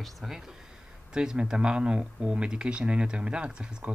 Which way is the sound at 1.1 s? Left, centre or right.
Centre.